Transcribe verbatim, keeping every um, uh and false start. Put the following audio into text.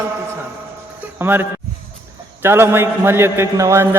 અમારે ચાલો મળીએ કંઈક નવા.